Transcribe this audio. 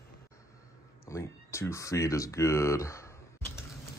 I think 2 feet is good.